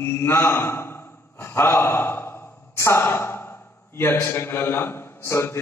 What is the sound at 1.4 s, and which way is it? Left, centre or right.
Speech, left.